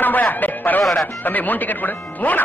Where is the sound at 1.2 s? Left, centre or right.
Left.